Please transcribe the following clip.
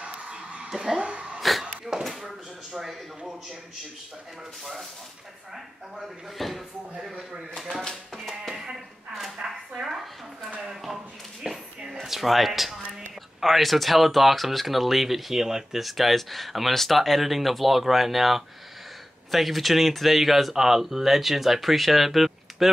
The fuck? You're picked to represent Australia in the World Championships for amateur triathlon. That's right. And what happened? You got the uniform, had everything ready to go? Yeah, I had a back flare up. I've got a bulging disc. And That's right. Alright, so it's hella dark, so I'm just gonna leave it here like this, guys. I'm gonna start editing the vlog right now. Thank you for tuning in today. You guys are legends. I appreciate it. Bit.